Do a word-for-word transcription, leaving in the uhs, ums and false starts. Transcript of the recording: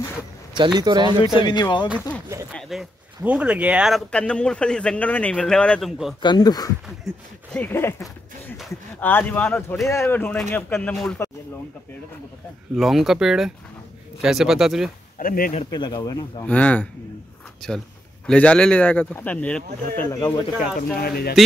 चल ही तो रहे हैं। भी नहीं हुआ अभी तो। अरे भूख लगी है यार, अब कंदमूल फल इस जंगल में नहीं मिलने वाला तुमको। कंद ठीक है, आज मानो थोड़ी ना ढूंढेंगे अब कंदमूल फल। ये लौंग का पेड़ है, तुमको पता है? लौंग का पेड़ है? कैसे पता तुझे? अरे मेरे घर पे लगा हुआ है ना गाँव में। हाँ चल ले जा, ले ले जाएगा तो। अबे मेरे घर पे लगा हुआ तो क्या करूँगा मैं ले जाके।